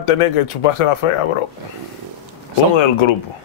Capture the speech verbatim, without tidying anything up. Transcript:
Tener que chuparse la fea, bro. Uno del grupo.